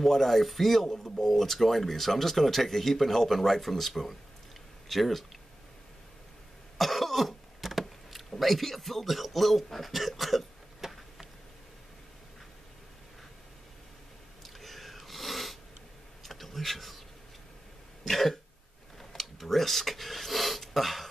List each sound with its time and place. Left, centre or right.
0.0 s speech: centre
0.8 s speech: centre
1.2 s speech: centre
6.8 s cough: centre
8.4 s speech: centre
10.8 s a sound: centre
14.4 s a sound: centre
18.0 s throat clearing: centre
18.9 s a sound: centre